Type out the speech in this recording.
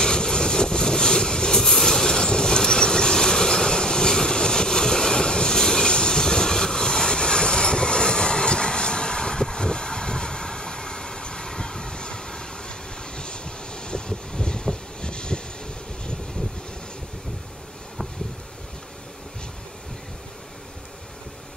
(no speech)